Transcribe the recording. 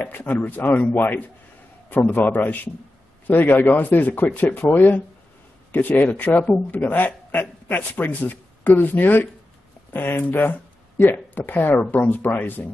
Under its own weight from the vibration. So there you go, guys. There's a quick tip for you. Get you out of trouble. Look at that. That spring's as good as new. And yeah, the power of bronze brazing.